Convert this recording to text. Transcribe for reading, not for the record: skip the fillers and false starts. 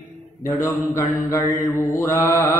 நெடுங்கண்கள் ஊரா.